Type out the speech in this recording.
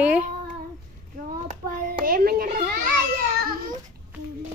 Menyerah.